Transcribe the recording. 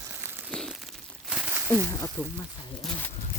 เอาถุงมาใส่เอา